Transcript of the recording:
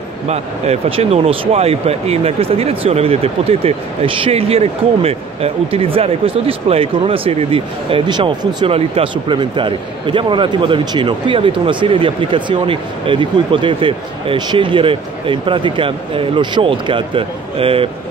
Ma facendo uno swipe in questa direzione, vedete, potete scegliere come utilizzare questo display con una serie di diciamo funzionalità supplementari. Vediamolo un attimo da vicino. Qui avete una serie di applicazioni di cui potete scegliere in pratica lo shortcut.